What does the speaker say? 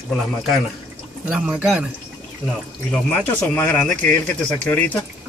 Con las macanas. Las macanas. No, y los machos son más grandes que el que te saqué ahorita.